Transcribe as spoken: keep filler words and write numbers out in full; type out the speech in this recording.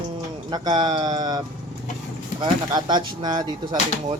naka, naka, naka-attach na dito sa ating modem.